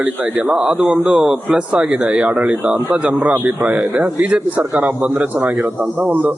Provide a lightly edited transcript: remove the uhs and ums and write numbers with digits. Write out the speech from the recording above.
ಆಡಳಿತ ಇದೆಯಲ್ಲ, ಅದು ಒಂದು ಪ್ಲಸ್ ಆಗಿದೆ ಈ ಆಡಳಿತ ಅಂತ ಜನರ ಅಭಿಪ್ರಾಯ ಇದೆ. ಬಿಜೆಪಿ ಸರ್ಕಾರ ಬಂದ್ರೆ ಚೆನ್ನಾಗಿರುತ್ತೆ ಅಂತ ಒಂದು.